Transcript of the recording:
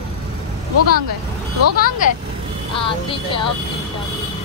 वो कहाँ गए, वो कहाँ गए? हाँ ठीक है, अब ठीक है।